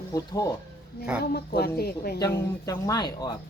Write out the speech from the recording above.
พุทโธ แม่เรามากวาดเลขไว้ให้ จังไม้ออก